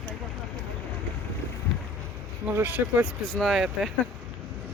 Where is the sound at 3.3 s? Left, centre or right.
Centre.